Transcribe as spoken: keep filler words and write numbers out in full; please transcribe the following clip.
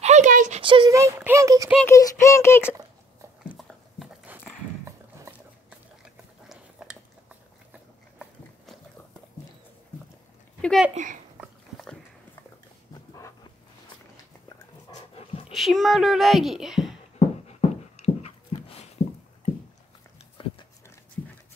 Hey guys, so today, pancakes, pancakes, pancakes. You got... She murdered Eggy.